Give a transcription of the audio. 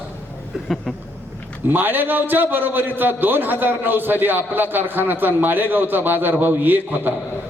माळेगावच्या बरोबरीचा 2009 साली आपला कारखानाचा माळेगावचा बाजारभाव एक होता.